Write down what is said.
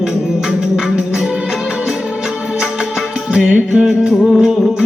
സ്നേഹകോകിലമേ.